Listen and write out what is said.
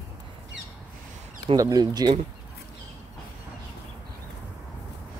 W Gym.